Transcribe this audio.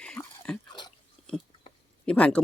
พี่ผ่านก็